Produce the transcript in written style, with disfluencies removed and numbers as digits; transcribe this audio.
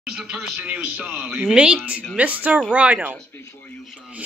Meet Mr. Rhino.